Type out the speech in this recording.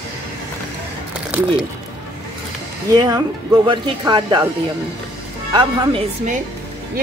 ये हम गोबर की खाद डाल दी हमने। अब हम इसमें ये